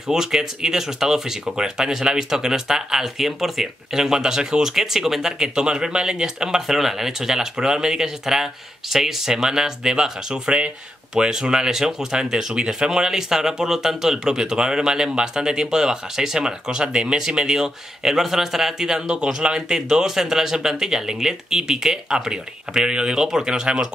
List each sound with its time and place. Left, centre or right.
0.1 s speech: centre
5.4 s speech: centre
6.7 s speech: centre